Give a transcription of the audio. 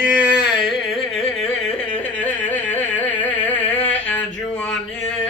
Ciwaniyê.